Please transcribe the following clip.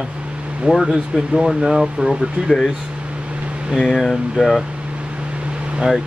Ward has been going now for over 2 days, and I